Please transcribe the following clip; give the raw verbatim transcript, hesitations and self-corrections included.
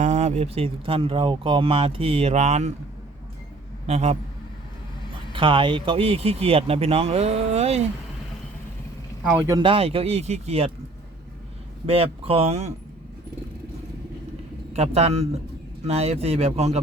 บ FC ทุกท่านเราก็มาที่ร้านนะครับ ขายเก้าอี้ขี้เกียจนะพี่น้องเอ้ย เอาจนได้เก้าอี้ขี้เกียจแบบของกัปตันนะ FC แบบของกัป